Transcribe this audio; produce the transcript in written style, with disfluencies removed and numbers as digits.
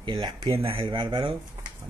Y en las piernas el bárbaro.